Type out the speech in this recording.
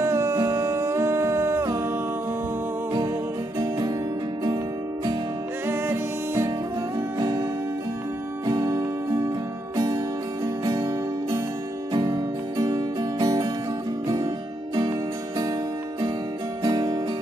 Letting you go.